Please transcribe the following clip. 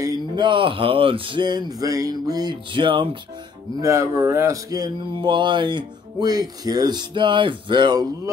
Nuts in vain we jumped, never asking why. We kissed, I fell.